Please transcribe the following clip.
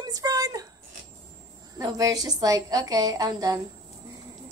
Run! No, Bear's just like, okay, I'm done.